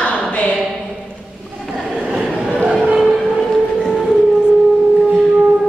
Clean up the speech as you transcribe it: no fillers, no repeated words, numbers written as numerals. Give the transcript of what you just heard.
Albert.